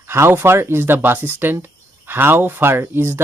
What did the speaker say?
How far is the bus stand? How far is the